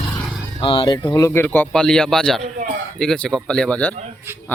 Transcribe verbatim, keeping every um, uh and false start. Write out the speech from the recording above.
আর এটা হলো গিয়ে কপালিয়া বাজার, ঠিক আছে, কপালিয়া বাজার।